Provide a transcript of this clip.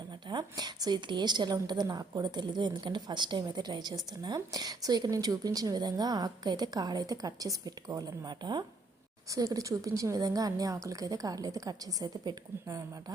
అనమాట. సో ఇది టేస్ట్ ఎలా ఉంటుందో నాకు కూడా తెలీదు, ఎందుకంటే ఫస్ట్ టైం అయితే ట్రై చేస్తున్నా. సో ఇక్కడ నేను చూపించిన విధంగా ఆకు అయితే కాడైతే కట్ చేసి పెట్టుకోవాలన్నమాట. సో ఇక్కడ చూపించిన విధంగా అన్ని ఆకులకైతే కాడలు అయితే కట్ చేసి అయితే పెట్టుకుంటున్నాను అనమాట.